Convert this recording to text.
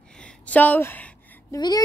So, the video.